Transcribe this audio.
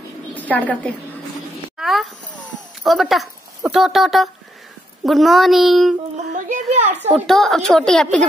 Start करते हैं। ओ बेटा उठो उठो उठो, गुड मॉर्निंग, उठो। अब छोटी हैप्पी।